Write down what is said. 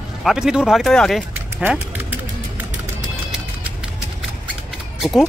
आप इतनी दूर भागते हुए आ गए हैं कुकू?